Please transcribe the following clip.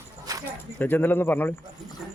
ചേച്ചി എന്തെങ്കിലും ഒന്ന് പറഞ്ഞോളൂ.